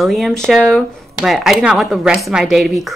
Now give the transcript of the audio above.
Williams show, but I do not want the rest of my day to be